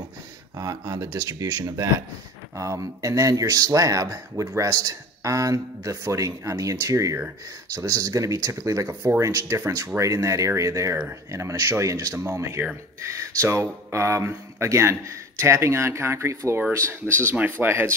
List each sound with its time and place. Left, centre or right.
0.6 s speech: right